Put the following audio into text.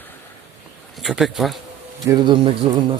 Köpek var. Geri dönmek zorunda.